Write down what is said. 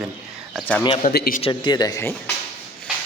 আচ্ছা, আমি আপনাদের স্টার্ট দিয়ে দেখাই।